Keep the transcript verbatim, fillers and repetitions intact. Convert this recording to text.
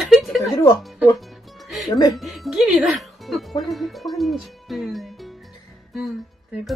足りてるわ。おい、やめ。ギリだろ。これ、これにいいじゃん。うん。うん。ということ。